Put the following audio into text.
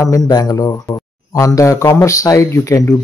in Bangalore. On the commerce side, you can do